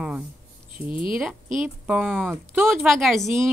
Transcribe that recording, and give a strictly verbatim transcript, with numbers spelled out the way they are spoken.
Tira e põe. Tudo devagarzinho.